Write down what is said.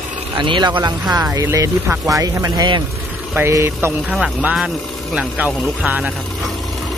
อันนี้เรากำลังถ่ายเลนที่พักไว้ให้มันแห้งไปตรงข้างหลังบ้านหลังเก่าของลูกค้านะครับ